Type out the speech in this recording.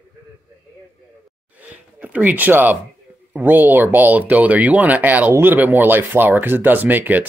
After each roll or ball of dough there, you want to add a little bit more light flour because it does make it